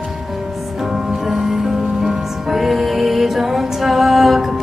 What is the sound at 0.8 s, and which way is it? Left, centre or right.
Music, centre.